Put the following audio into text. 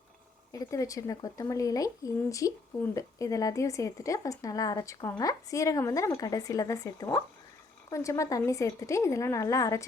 எடுத்து வச்சுருந்த கொத்தமல்லி இலை, இஞ்சி, பூண்டு இது எல்லாத்தையும் சேர்த்துட்டு ஃபஸ்ட் நல்லா அரைச்சிக்கோங்க. சீரகம் வந்து நம்ம கடைசியில் தான் சேர்த்துவோம். கொஞ்சமாக தண்ணி சேர்த்துட்டு இதெல்லாம் நல்லா அரைச்சி.